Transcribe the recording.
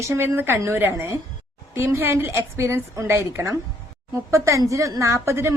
വരുന്നത് കണ്ണൂരാണ്. Team handle experience ഉണ്ടായിരിക്കണം. 35-നും 40-നും.